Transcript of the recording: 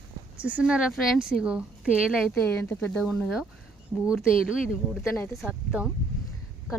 చూస్తున్నారా ఫ్రెండ్స్, ఇగో తేలు అయితే ఎంత పెద్దగా ఉన్నదో, బూరు తేలు. ఇది పుడితేనైతే సత్తం. కానీ.